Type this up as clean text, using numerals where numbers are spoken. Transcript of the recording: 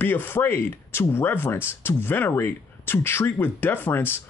Be afraid, to reverence, to venerate, to treat with deference